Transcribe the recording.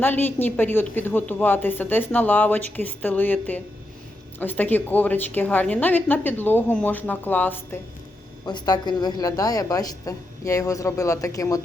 На літній період підготуватися, десь на лавочки стелити. Ось такі коврички гарні, навіть на підлогу можна класти. Ось так він виглядає, бачите, я його зробила таким от.